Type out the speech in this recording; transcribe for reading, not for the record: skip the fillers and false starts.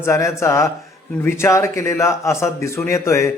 जाण्याचा विचार केलेला असा दिसून येतोय.